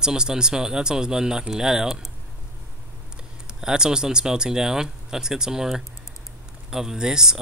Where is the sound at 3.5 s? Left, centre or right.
Centre.